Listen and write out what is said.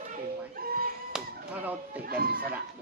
เก่งไว้ ถ้าเราเตะแบบอิสระ